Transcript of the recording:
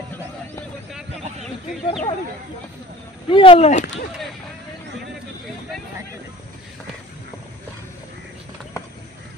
কি হলো?